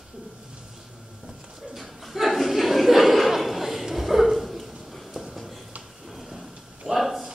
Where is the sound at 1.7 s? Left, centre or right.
Centre.